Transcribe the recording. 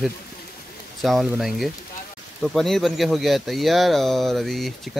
फिर चावल बनाएंगे। तो पनीर बनके हो गया है तैयार और अभी चिकन।